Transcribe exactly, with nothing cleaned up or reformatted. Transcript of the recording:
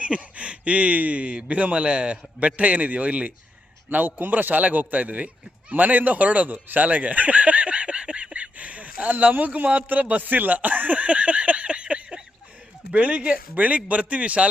ಈ ಬಿರುಮಲೆ ಬೆಟ್ಟ ಏನಿದೆಯೋ ಇಲ್ಲಿ ನಾವು ಕುಂಬ್ರ ಶಾಲೆಗೆ ಹೋಗ್ತಾ ಇದ್ವಿ. ಮನೆಯಿಂದ ಹೊರಡೋದು ಶಾಲೆಗೆ. ನಮಗೆ ಮಾತ್ರ ಬಸ್ ಇಲ್ಲ. ಬೆಳಿಗ್ಗೆ ಬೆಳಿಗ್ಗೆ ಬರ್ತೀವಿ ಶಾಲೆ.